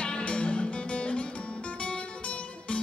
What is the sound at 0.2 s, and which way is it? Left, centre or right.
Music, left.